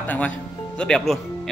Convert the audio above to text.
Này ngoài, rất đẹp luôn.